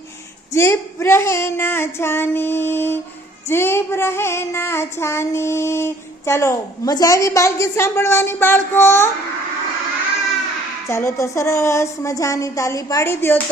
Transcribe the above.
જીભ રહે ના છાની, જીભ રહે ના છાની. ચાલો, મજા આવી બાલગીત સાંભળવાની બાળકો? ચાલો તો સરસ મજાની તાલી પાડી દો.